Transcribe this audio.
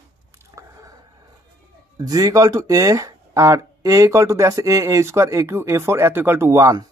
G equal to A R A equal to দেওয়া আছে a, a square, a cube, a four এত equal to 1।